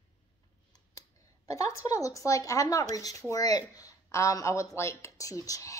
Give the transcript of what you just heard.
But that's what it looks like. I have not reached for it. I would like to